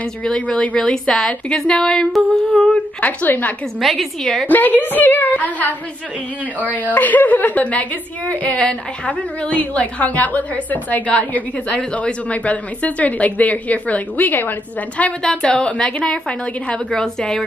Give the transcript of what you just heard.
It's really, really, really sad because now I'm alone. Actually, I'm not, because Meg is here. Meg is here! I'm halfway through eating an Oreo. But Meg is here, and I haven't really like hung out with her since I got here because I was always with my brother and my sister, and like they are here for like a week. I wanted to spend time with them. So Meg and I are finally gonna have a girls' day. We're